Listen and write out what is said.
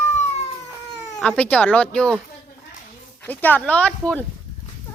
เอาไปจอดรถอยู่ ไปจอดรถพุ่น